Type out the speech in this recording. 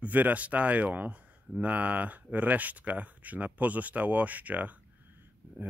Wyrastają na resztkach czy na pozostałościach.